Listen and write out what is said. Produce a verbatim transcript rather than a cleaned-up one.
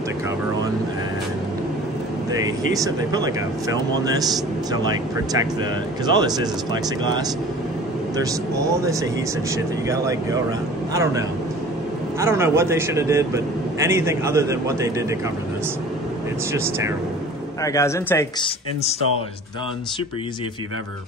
The cover on, and the adhesive, they put like a film on this to like protect the, because all this is is plexiglass. There's all this adhesive shit that you gotta like go around. I don't know. I don't know what they should have did, but anything other than what they did to cover this, it's just terrible. All right, guys, intakes install is done. Super easy if you've ever